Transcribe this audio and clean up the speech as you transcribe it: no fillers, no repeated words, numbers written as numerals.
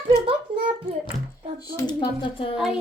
Yapıyor bak ne yapıyor. Şimdi patlatalım. Ay.